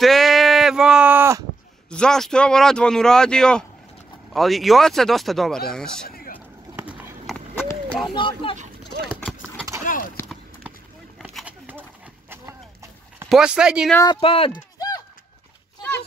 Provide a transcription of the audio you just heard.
Teva! Zašto je ovo Radvan uradio? Ali Joca je dosta dobar danas. Poslednji napad!